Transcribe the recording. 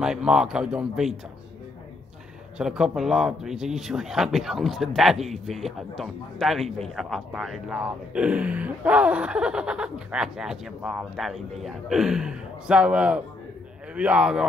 Mate Marco Donvito. So the copper laughed at me. He said, "You sure you don't belong to Danny Vito? Danny Vito." I started laughing. Crash out your father, Danny Vito. So, yeah,